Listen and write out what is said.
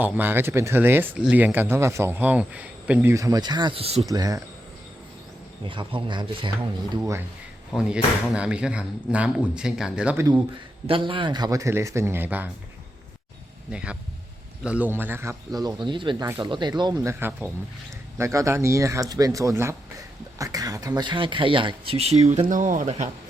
ออกมาก็จะเป็น terrace เรียงกันทั้งหมดสองห้อง เป็นวิวธรรมชาติสุดๆเลยฮะ นี่ครับห้องน้ำจะใช้ห้องนี้ด้วย ห้องนี้ก็ใช้ห้องน้ำมีเครื่องทำน้ำอุ่นเช่นกัน เดี๋ยวเราไปดูด้านล่างครับว่า terrace เป็นยังไงบ้าง นี่ครับ เราลงมาแล้วครับ เราลงตรงนี้ก็จะเป็นลานจอดรถในร่มนะครับผม แล้วก็ด้านนี้นะครับจะเป็นโซนรับ อากาศธรรมชาติใครอยากชิลๆด้านนอกนะครับ